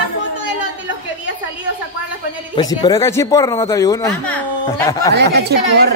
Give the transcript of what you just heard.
La foto de los que había salido, ¿se acuerdan? Cuando yo le dije Pues sí, pero es cachiporra, no mata uno. Cama, la cosa que hice la vez.